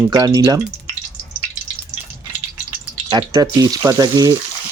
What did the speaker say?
লঙ্কা নিলাম, একটা তেজপাতাকে।